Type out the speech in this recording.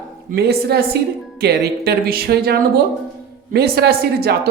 মেষ রাশির ক্যারেক্টার বিষয়ে জানব। মেষ রাশির জাতক।